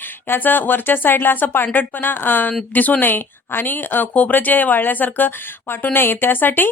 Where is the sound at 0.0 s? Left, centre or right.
Left.